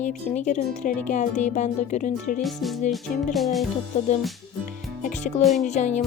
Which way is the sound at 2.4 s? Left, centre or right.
Centre.